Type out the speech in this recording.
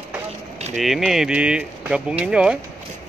Di ini digabunginnyo, eh.